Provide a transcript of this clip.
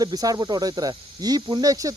ಬಿಸಾಡ್ಬಿಟ್ಟು ಹೊಟ್ಟೋಯ್ತಾರೆ. ಈ ಪುಣ್ಯಕ್ಷೇತ್ರ.